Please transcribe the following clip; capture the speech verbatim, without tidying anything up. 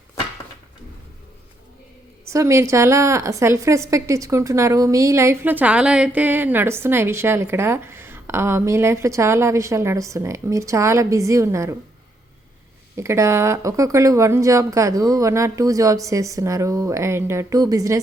So మీరు చాలా self respect ఇచ్చుకుంటున్నారు. మీ లైఫ్లో చాలా అయితే నడుస్తున్నాయి విషయాలు ఇక్కడ. ఆ, మీ లైఫ్లో చాలా విషయాలు నడుస్తున్నాయి. మీరు చాలా బిజీ ఉన్నారు. ఇక్కడ ఒక్కొక్కరు వన్ జాబ్ కాదు, one or two jobs చేస్తున్నారు and two business.